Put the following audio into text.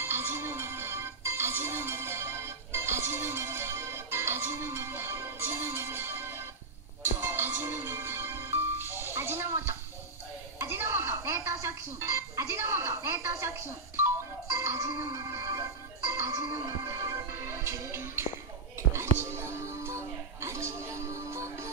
味の素、味の素、味の素、味の素、味の素、味の素、味の素、味の素冷凍食品、味の素冷凍食品、味の素、味の素、味の素、味の素。